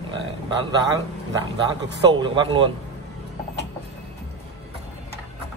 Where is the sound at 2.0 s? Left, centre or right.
Centre.